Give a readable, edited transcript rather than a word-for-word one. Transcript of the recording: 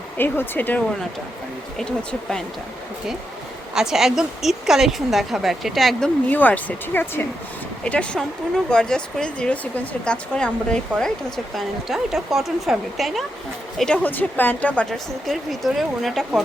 এই হচ্ছে এটার ওড়নাটা, এটা হচ্ছে প্যান্টটা। ওকে, আচ্ছা, একদম ঈদ কালেকশন দেখাবো একটা, এটা একদম নিউ আসছে, ঠিক আছে? এটা সম্পূর্ণ গর্জাস করে জিরো সিকোয়েন্সের কাজ করে এমব্রয়ডারি করা। এটা হচ্ছে প্যানেলটা, এটা কটন ফ্যাব্রিক, তাই না? এটা হচ্ছে প্যান্টটা বাটার সিল্কের ভিতরে, ওড়নাটা।